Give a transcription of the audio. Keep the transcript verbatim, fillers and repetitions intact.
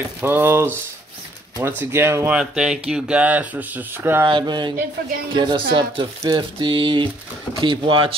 Pulls. Once again, we want to thank you guys for subscribing. And for getting Get us up to fifty. Keep watching.